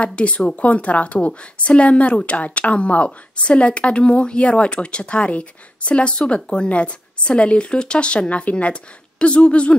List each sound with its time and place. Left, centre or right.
0.0 s speech: left